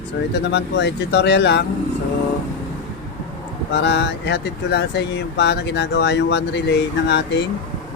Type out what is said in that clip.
So ito naman po ay tutorial lang. So para ihatid ko lang sa inyo yung paano ginagawa yung one relay ng ating